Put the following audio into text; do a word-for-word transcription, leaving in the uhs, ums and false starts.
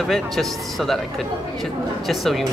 Of it, just so that I could, just, just so you.